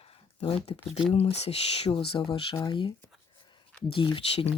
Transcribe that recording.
Давайте подивимося, що заважає дівчині.